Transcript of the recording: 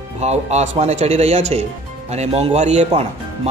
ભાવ આસમાને ચડી રહ્યા છે અને મોંઘવારીએ પણ.